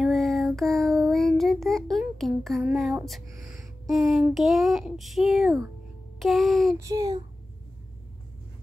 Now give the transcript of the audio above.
Will go into the ink and come out and get you, get you.